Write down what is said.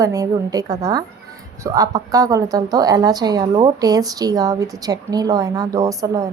అనేవి ఉంటాయి కదా. సో ఆ పక్కా కొలతలతో ఎలా చేయాలో టేస్టీగా విత్ చట్నీలో అయినా దోశలో అయినా.